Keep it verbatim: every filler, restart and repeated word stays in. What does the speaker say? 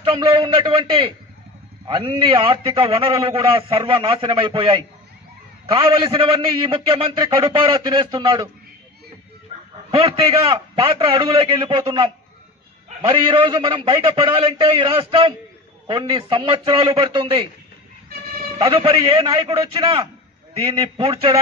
రాష్ట్రంలో ఉన్నటువంటి అన్ని ఆర్థిక వనరులు కూడా సర్వనాశనమైపోయాయి. కావలసినవన్నీ ఈ ముఖ్యమంత్రి కడుపారా తినేస్తున్నాడు. పూర్తిగా పాత్ర అడుగులోకి వెళ్ళిపోతున్నాం. మరి ఈ రోజు మనం బయటపడాలంటే ఈ రాష్ట్రం కొన్ని సంవత్సరాలు పడుతుంది. తదుపరి ఏ నాయకుడు వచ్చినా దీన్ని పూడ్చడానికి.